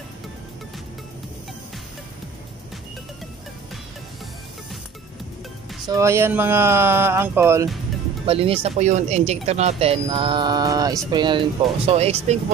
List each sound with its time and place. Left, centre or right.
5.9 s speech: centre
8.3 s speech: right